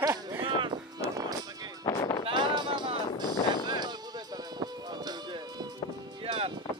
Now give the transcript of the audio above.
না না না না, ইয়ার।